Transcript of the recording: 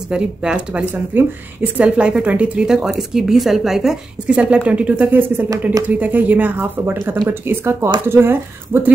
Very best वाली suncream. इसकी self life है 23 तक और इसकी भी सेल्फ लाइफ है, इसकी सेल्फ लाइफ 22 तक है, इसकी सेल्फ लाइफ 23 तक है। ये मैं हाफ बॉटल खत्म कर चुकी। इसका कॉस्ट जो है वो 3।